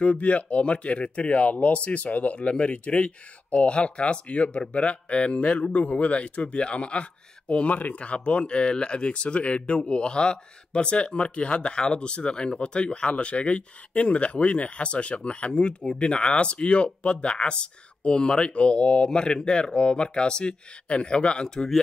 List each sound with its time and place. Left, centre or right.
0.0 s speech: left